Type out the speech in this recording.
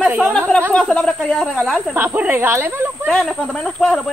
Me sobra, pero puedo hacer la obra caridad de regalárselo. Ah, pues regálemelo, pues. Espérame, cuando menos pueda lo voy.